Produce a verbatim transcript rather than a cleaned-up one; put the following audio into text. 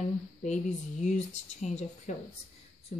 Baby's used change of clothes to.